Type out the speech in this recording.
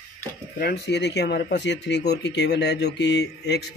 Friends ये देखिए हमारे पास ये 3 कोर की केबल है जो कि एक।